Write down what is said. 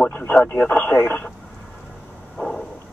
What's inside the other safes.